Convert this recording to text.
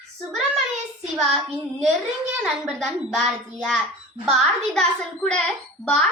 சுப்பிரமணிய சிவாவின் நெருங்கிய நண்பர் தான் பாரதியார். பாரதிதாசன் கூட.